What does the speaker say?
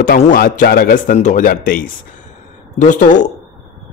हूं आज 4 अगस्त सन 2023। दोस्तों,